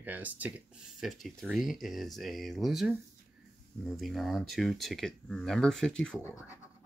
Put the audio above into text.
Guys, ticket 53 is a loser. Moving on to ticket number 54.